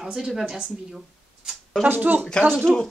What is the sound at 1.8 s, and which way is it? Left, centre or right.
Speech, right.